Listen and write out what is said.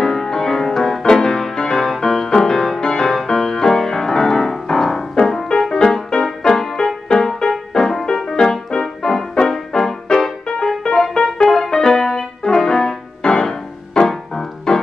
(no speech)